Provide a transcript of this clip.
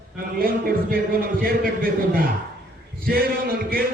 ನಮ್ಗೆ ಲೋನ್ ಕೊಡಿಸ್ಬೇಕು, ನಮ್ ಶೇರ್ ಕಟ್ಟಬೇಕು ಅಂತ. ಶೇರು ನನ್ ಕೇಳ.